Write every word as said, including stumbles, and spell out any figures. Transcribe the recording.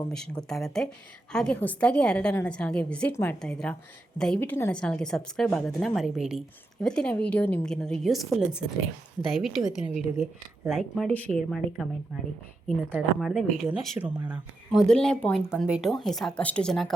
Information ಗೊತ್ತಾಗುತ್ತೆ. ಹಾಗೆ ಹೊಸದಾಗಿ ಯಾರೆಲ್ಲ ನನ್ನ ಚಾನಲ್ಗೆ ವಿಸಿಟ್ ಮಾಡ್ತಾ ಇದ್ದೀರಾ, ದಯವಿಟ್ಟು ನನ್ನ ಚಾನಲ್ಗೆ ಸಬ್ಸ್ಕ್ರೈಬ್ ಆಗೋದನ್ನು ಮರಿಬೇಡಿ. ಇವತ್ತಿನ ವೀಡಿಯೋ ನಿಮಗೇನಾದರೂ ಯೂಸ್ಫುಲ್ ಅನಿಸಿದ್ರೆ ದಯವಿಟ್ಟು ಇವತ್ತಿನ ವೀಡಿಯೋಗೆ ಲೈಕ್ ಮಾಡಿ, ಶೇರ್ ಮಾಡಿ, ಕಮೆಂಟ್ ಮಾಡಿ. ಇನ್ನು ತಡ ಮಾಡದೆ ವೀಡಿಯೋನ ಶುರು ಮಾಡೋಣ. ಮೊದಲನೇ ಪಾಯಿಂಟ್ ಬಂದುಬಿಟ್ಟು, ಸಾಕಷ್ಟು ಜನ.